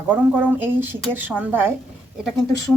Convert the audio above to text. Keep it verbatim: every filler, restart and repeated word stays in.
গরম গরম এই শীতের সন্ধ্যায় এটা কিন্তু।